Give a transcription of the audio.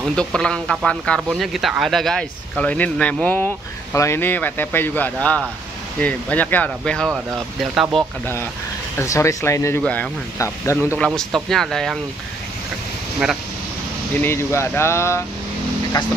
Untuk perlengkapan karbonnya kita ada guys. Kalau ini Nemo, kalau ini WTP juga ada. Nih, banyak ya, ada behel, ada Delta Box, ada aksesoris lainnya juga ya, mantap. Dan untuk lampu stopnya ada yang merek ini juga ada, custom.